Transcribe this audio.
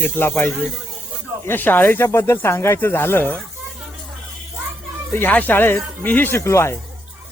घेतला पाहिजे. या शाळेच्या बद्दल सांगायचं झालं तर ह्या शाळेत मीही शिकलो आहे.